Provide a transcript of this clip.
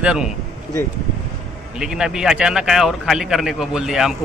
इधर हूँ जी, लेकिन अभी अचानक आया और खाली करने को बोल दिया हमको।